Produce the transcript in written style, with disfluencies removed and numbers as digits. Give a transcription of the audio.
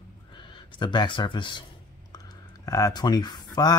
It's the back surface. 25.